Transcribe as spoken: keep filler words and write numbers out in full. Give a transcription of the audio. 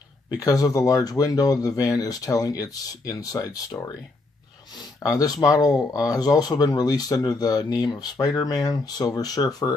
Because of the large window, the van is telling its inside story. Uh, this model uh, has also been released under the name of Spider-Man, Silver Surfer,